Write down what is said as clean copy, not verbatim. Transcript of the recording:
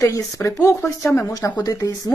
Із припухлостями, можна ходити із